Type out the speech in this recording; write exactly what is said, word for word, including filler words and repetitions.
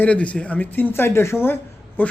ছেড়ে দিছে। আমি তিন চারটার সময়। ও।